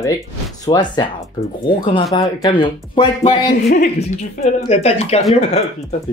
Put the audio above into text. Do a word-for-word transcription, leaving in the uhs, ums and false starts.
Avec, soit c'est un peu gros comme un camion. Ouais, ouais. Qu'est-ce que tu fais là? T'as dit camion. Putain, t'es